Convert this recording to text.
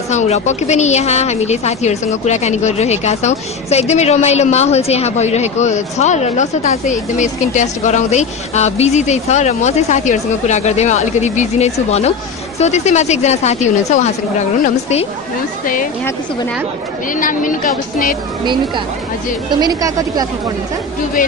छौँ र पक्कै पनि यहाँ हामीले साथीहरूसँग कुराकानी गरिरहेका छौँ। सो एकदमै रमाइलो माहौल चाहिँ यहाँ भइरहेको छ र लसता चाहिँ एकदमै स्किन टेस्ट गराउँदै बिजी चाहिँ छ र म चाहिँ साथीहरूसँग कुरा गर्दैमा अलिकति बिजी नै छु भनौँ। सो त्यसैमा चाहिँ एकजना साथी हुनुहुन्छ, उहाँसँग कुरा गरौँ। नमस्ते। नमस्ते। यहाँको शुभ नाम? मेरो नाम मेनुका बस्नेत। मेनुका। हजुर। त मेनुका कति क्लासमा पढ्नुहुन्छ? 12।